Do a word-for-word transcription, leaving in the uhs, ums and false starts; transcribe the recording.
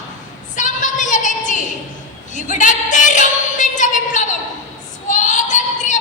സമ്മതില്ല തെറ്റി. ഇവിടെ തരും നിന്റെ വിപ്ലവം. സ്വാതന്ത്ര്യ.